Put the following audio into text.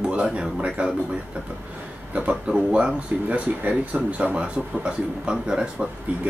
Bolanya, mereka lebih banyak dapat ruang sehingga si Eriksen bisa masuk untuk kasih umpan ke Rashford. 3.